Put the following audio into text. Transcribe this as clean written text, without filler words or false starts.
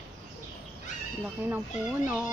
Laki ng puno.